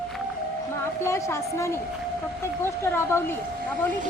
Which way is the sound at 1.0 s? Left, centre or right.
Centre.